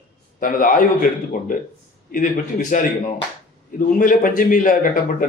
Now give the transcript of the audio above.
தனது ஆய்வுக்கு எடுத்துக்கொண்டு இதை பற்றி விசாரிக்கணும். இது உண்மையிலே பஞ்சமியில் கட்டப்பட்ட.